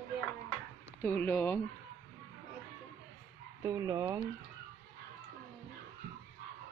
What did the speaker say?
Tulong. Tulong.